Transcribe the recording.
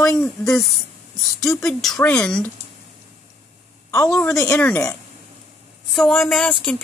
This stupid trend all over the internet. So I'm asking